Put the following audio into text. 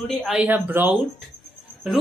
Today I have brought.